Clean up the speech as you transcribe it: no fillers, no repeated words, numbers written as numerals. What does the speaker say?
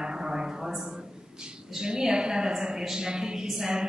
Rajthoz. És hogy miért levezetés nekik, hiszen